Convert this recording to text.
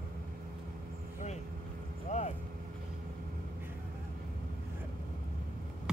3, 5.